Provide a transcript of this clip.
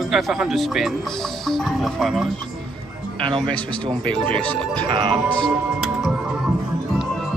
We'll go for 100 spins or 500. And on this, we're still on Beetlejuice at £1.